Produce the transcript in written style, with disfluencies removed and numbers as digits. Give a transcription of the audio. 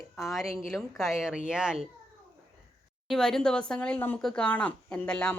ആരെങ്കിലും കയറിയാൽ. ഇനി വരും ദിവസങ്ങളിൽ നമുക്ക് കാണാം എന്തെല്ലാം.